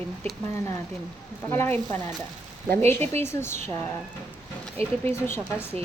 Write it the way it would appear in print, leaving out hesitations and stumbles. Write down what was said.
Tikman na natin. Napakalaki empanada. 80 Lami siya. pesos siya. 80 pesos siya kasi.